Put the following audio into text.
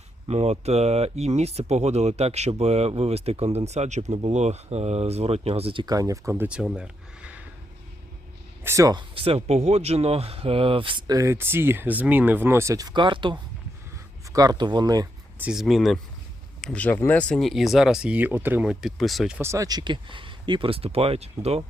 От, і місце погодили так, щоб вивести конденсат, щоб не було зворотнього затікання в кондиціонер. Все погоджено. Ці зміни вносять в карту. В карту вони, ці зміни, вже внесені, і зараз її отримують, підписують фасадчики і приступають до